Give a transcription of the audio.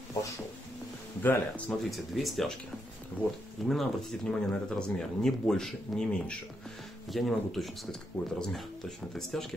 Пошел. Далее, смотрите, две стяжки. Вот, именно обратите внимание на этот размер, не больше, не меньше. Я не могу точно сказать, какой это размер точно этой стяжки.